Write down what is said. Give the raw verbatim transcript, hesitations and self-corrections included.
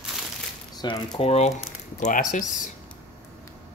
Some coral glasses.